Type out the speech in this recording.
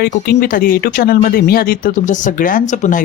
Cooking with आदी YouTube चॅनलमध्ये मी आदित्य तुमच्या सगळ्यांचं पुन्हा.